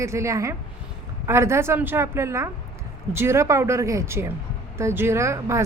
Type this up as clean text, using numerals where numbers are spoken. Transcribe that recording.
घेतलेली आहे. अर्धा चमचा आपल्याला जिरं पावडर घ्यायची आहे. तर जिरं भाज.